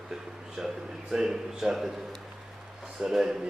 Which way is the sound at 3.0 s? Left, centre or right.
Centre.